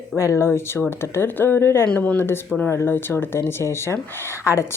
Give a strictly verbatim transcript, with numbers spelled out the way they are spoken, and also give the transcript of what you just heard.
വെള്ളം ഒഴിച്ച് കൊടുത്തിട്ട് ഒരു രണ്ട് മൂന്ന് ടീസ്പൂൺ വെള്ളം ഒഴിച്ച് കൊടുത്തതിന് ശേഷം അടച്ച്.